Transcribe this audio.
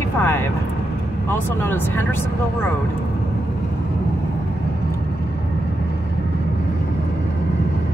5, also known as Hendersonville Road.